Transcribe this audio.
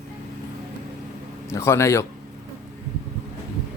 นครนายก